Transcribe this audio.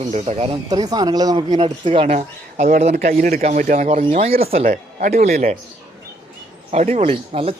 ഉണ്ട് കേട്ടോ. കാരണം ഇത്രയും സാധനങ്ങൾ നമുക്കിങ്ങനെ അടുത്ത് കാണുക, അതുപോലെ തന്നെ കയ്യിലെടുക്കാൻ പറ്റുക എന്നൊക്കെ പറഞ്ഞു കഴിഞ്ഞാൽ ഭയങ്കര രസമല്ലേ? അടിപൊളിയല്ലേ? അടിപൊളി. നല്ല.